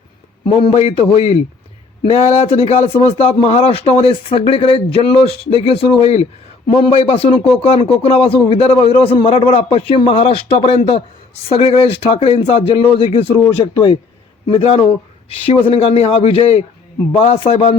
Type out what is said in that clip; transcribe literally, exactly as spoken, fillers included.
मुंबईत होईल. न्यायालयाचा निकाल समजतात महाराष्ट्रामध्ये सगळीकडे जल्लोष देखील सुरू होईल. मुंबईपासून कोकण, कोकणापासून विदर्भ, विदर्भापासून मराठवाडा, पश्चिम महाराष्ट्रापर्यंत सगळीकडे ठाकरेंचा जल्लोष देखील सुरू होऊ शकतोय. मित्रांनो, शिवसैनिकांनी हा विजय बाळासाहेबां.